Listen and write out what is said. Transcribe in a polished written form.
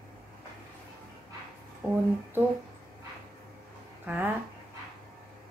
Untuk K.